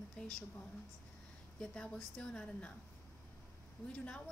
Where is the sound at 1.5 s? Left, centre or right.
Centre.